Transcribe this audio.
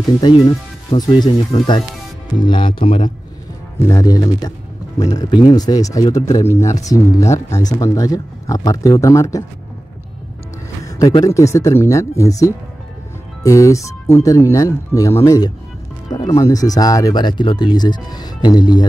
71 con su diseño frontal en la cámara, en el área de la mitad. Bueno, opinen ustedes, ¿hay otro terminal similar a esa pantalla, aparte de otra marca? Recuerden que este terminal en sí es un terminal de gama media, para lo más necesario, para que lo utilices en el día.